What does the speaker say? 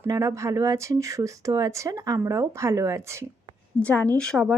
আপনারা ভালো আছেন, সুস্থ আছেন, আমরাও ভালো আছি। জানি সবার।